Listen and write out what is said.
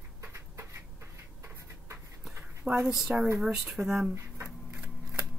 Why the Star reversed for them?